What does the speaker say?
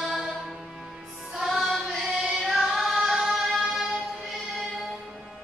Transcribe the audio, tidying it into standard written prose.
سمرتھ۔